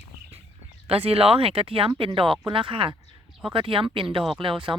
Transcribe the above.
ก็สิรอให้กระเทียมเป็นดอกพุ่นละค่ะพอกระเทียมเป็นดอกแล้วสาว